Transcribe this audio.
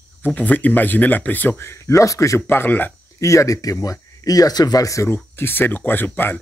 Vous pouvez imaginer la pression. Lorsque je parle là, il y a des témoins. Il y a ce Valsero qui sait de quoi je parle.